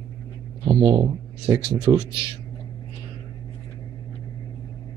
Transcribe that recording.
Haben wir 56.